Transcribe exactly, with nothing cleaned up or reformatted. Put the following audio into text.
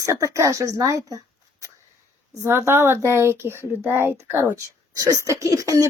Таке, що, знаєте, згадала деяких людей. Та, коротше, щось таке не.